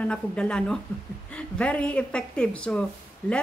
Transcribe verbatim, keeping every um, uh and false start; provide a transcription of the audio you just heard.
Na nakog dala, no? Very effective. So,